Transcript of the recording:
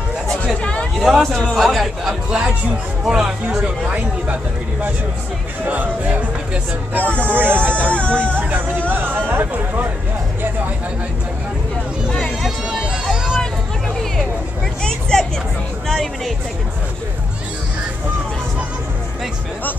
That's good. You know, I'm glad you remind me about that radio show. Because that recording turned out really well. I have it recorded, yeah. Yeah, no, I got it. All right, everyone, look over here. For 8 seconds. Not even 8 seconds. Thanks, man.